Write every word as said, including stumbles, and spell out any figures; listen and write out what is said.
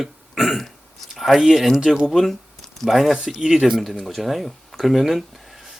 i의 n제곱은 마이너스 일이 되면 되는 거잖아요. 그러면은.